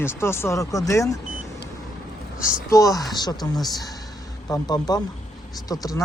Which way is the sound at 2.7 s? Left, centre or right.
Centre.